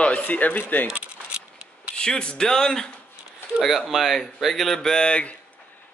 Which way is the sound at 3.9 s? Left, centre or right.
Centre.